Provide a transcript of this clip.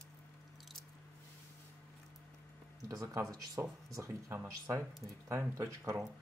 Для заказа часов заходите на наш сайт viptime.ru.